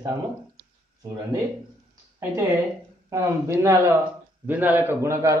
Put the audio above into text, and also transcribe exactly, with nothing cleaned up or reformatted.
చేస్తాము చూడండి. అయితే మనం భిన్నాల భిన్నాల యొక్క గుణకారం.